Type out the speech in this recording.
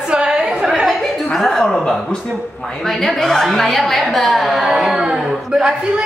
Why. Maybe juga. Karena kalau bagus dia main Mainnya beda, layar lebar. But I feel like